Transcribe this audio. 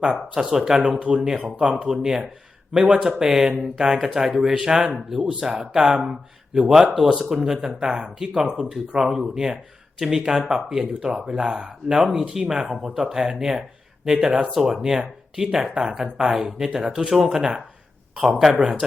ปรับสัดส่วนการลงทุนเนี่ยของกองทุนเนี่ยไม่ว่าจะเป็นการกระจาย duration หรืออุตสาหกรรม หรือว่าตัวสกุลเงินต่างๆ ที่กองทุนถือครองอยู่เนี่ยจะมีการปรับเปลี่ยนอยู่ตลอดเวลา แล้วมีที่มาของผลตอบแทนเนี่ยในแต่ละส่วนเนี่ยที่แตกต่างกันไปในแต่ละทุกช่วงขณะ ของการบริหารจัด